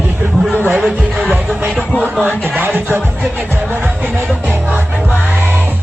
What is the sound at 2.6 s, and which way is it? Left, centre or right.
Music, right.